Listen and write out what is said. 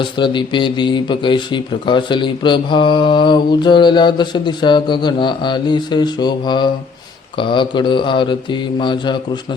सहस्रदीपे दीप कैशी प्रकाशली प्रभा, उजळल्या दश दिशा गगना आली से शोभा. काकड आरती माझ्या कृष्ण.